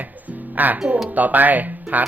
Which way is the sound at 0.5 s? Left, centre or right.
Right.